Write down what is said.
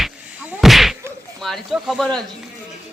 મારી તો ખબર હજી.